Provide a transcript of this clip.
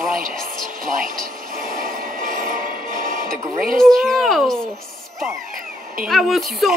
Brightest light. The greatest heroes spark. I was so